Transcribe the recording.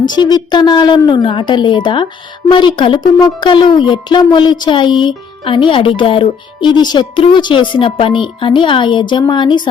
మంచి విత్తనాలను నాటలేదా? మరి కలుపు మొక్కలు ఎట్లా మొలిచాయి అని అడిగారు. ఇది శత్రువు చేసిన పని అని ఆ యజమాని.